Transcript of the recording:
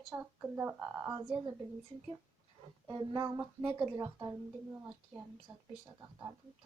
Haqqında az yaza bildim, çünki məlumat nə qədər axtardım, demək olar ki, yarım saat, bir saat axtardım.